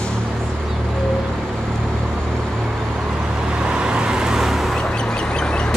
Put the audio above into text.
(no speech)